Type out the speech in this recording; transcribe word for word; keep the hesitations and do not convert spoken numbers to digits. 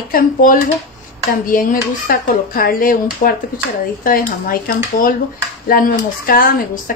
En polvo, también me gusta colocarle un cuarto de cucharadita de jamaica en polvo. La nuez moscada me gusta.